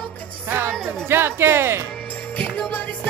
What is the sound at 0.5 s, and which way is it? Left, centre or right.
Speech, right.